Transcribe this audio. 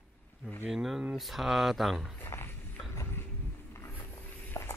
여기는 사당.